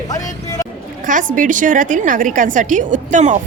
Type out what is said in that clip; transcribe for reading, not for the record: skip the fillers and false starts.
खास बीड शहरातील नागरिकांसाठी उत्तम ऑफर.